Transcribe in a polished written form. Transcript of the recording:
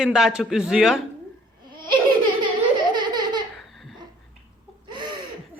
Seni daha çok üzüyor?